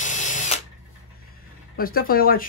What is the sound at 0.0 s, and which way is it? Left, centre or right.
Drill, centre.